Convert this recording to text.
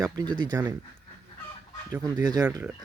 আপনি যদি জানেন, যখন 2000।